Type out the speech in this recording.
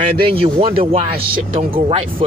And then you wonder why shit don't go right for